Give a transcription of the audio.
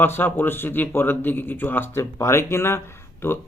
পরিস্থিতি পরের দিকে কিছু আসতে পারে কি না। তো।